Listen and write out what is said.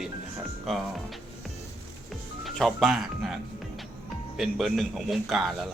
นะครับ ก็ ชอบมากนะ เป็นเบอร์หนึ่งของวงการแล้วล่ะ.